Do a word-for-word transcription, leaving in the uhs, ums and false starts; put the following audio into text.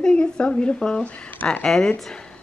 I think it's so beautiful. I added